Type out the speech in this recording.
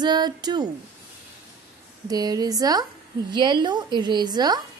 Too. There is a yellow eraser.